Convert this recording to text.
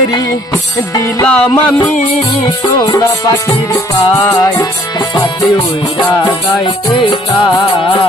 দিলাম আমি সোনা পাখির পাই, পাখি উইরা যাইতে।